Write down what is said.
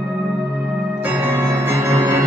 (no speech)